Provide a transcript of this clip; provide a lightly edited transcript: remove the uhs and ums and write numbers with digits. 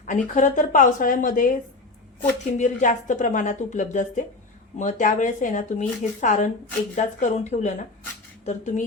आणि खरं तर पावसाळ्यामध्ये कोथिंबीर जास्त प्रमाणात उपलब्ध असते, मग त्यावेळेस आहे ना तुम्ही हे सारण एकदाच करून ठेवलं ना तर तुम्ही.